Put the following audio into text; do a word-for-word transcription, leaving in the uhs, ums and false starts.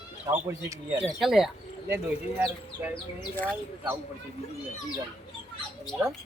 જવું પડશે કે યાર. કે લે. એટલે ડોશી યાર, નહીં જવાનું તો જવું પડશે, બીજું નથી જવું પડશે.